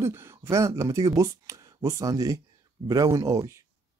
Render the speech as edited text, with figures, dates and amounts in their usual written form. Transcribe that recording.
وفعلا لما تيجي تبص، بص عندي إيه؟ Brown eye.